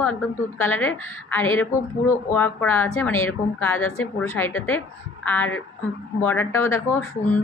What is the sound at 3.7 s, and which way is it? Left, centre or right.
Speech, left.